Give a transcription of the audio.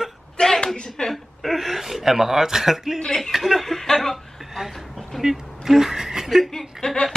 Thanks! En mijn hart gaat klik. Klik. Klik. Klik.